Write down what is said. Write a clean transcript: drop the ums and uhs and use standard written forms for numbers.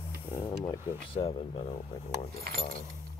I might go 7, but I don't think I want to go 5.